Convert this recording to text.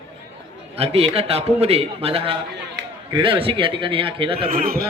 अगदी एका टापूमध्ये माझा हा क्रीडा रसिक या ठिकाणी ह्या खेळाचा मनोभरा.